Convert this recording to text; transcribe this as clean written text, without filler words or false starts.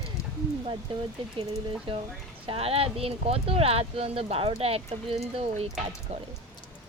বাচ্চা বাচ্চা ছেলেগুলো সব সারাদিন কত রাত পর্যন্ত, 12টা 1টা পর্যন্ত ওই কাজ করে।